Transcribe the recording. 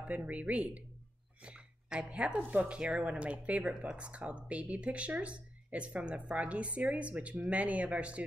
And reread. I have a book here, one of my favorite books called Baby Pictures. It's from the Froggie series, which many of our students